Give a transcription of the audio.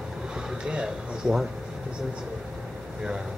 Forget. What? He's into Yeah.